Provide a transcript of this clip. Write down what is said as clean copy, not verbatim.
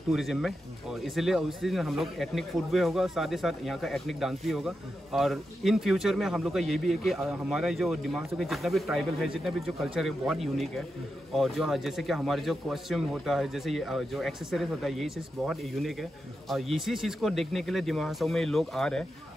Tourism में। और इसीलिए उस दिन हम लोग एथनिक फूड भी होगा, साथ ही साथ यहाँ का एथनिक डांस भी होगा। और इन फ्यूचर में हम लोग का ये भी है कि हमारा जो डिमा हासाओ के जितना भी ट्राइबल है, जितना भी जो कल्चर है, बहुत यूनिक है। और जो जैसे कि हमारे जो कॉस्ट्यूम होता है, जैसे ये जो एक्सेसरीज होता है, ये चीज़ बहुत यूनिक है। और इसी चीज़ को देखने के लिए डिमा हासाओ में लोग आ रहे हैं।